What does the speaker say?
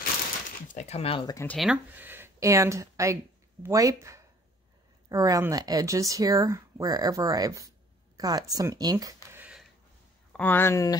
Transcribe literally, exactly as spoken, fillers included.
if they come out of the container. And I wipe around the edges here wherever I've got some ink on.